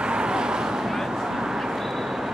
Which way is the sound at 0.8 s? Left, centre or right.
Centre.